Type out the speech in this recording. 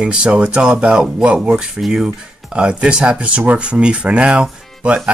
So it's all about what works for you. This happens to work for me for now, but